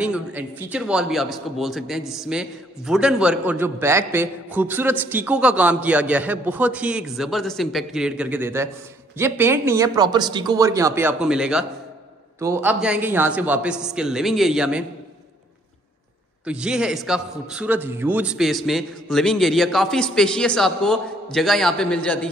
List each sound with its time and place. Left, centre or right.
0.0 s a man's voice: centre
16.4 s a man's voice: centre